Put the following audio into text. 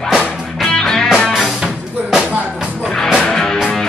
She put it in the pipe and smoked it.